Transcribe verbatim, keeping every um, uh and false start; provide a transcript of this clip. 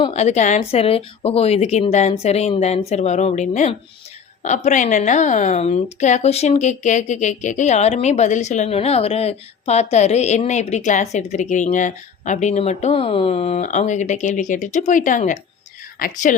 அதுக்கு ஆன்சரு, ஓஹோ இதுக்கு இந்த ஆன்சரு இந்த ஆன்சர் வரும் அப்படின்னு. அப்புறம் என்னென்னா, கொஷின் கேட்க கேட்க கேட்க கேட்க யாருமே பதில் சொல்லணுன்னு அவர் பார்த்தாரு. என்ன இப்படி கிளாஸ் எடுத்திருக்கிறீங்க அப்படின்னு மட்டும் அவங்கக்கிட்ட கேள்வி கேட்டுட்டு போயிட்டாங்க. ஆக்சுவலாக.